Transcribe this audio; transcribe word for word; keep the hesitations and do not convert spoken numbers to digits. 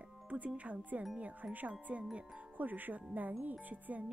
不经常见面，很少见面，或者是难以去见面。